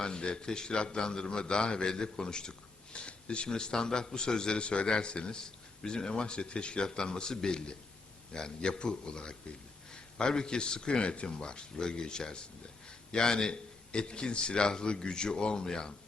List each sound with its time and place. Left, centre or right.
0.0 s a man's voice: left